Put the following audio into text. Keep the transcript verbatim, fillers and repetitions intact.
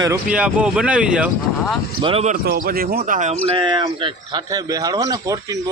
રૂપિયા બહુ બનાવી જાવ, બરોબર? તો પછી શું થાય, અમને આમ કંઈક ઠાઠે બેહાડો ને ફોર્ચ્યુન.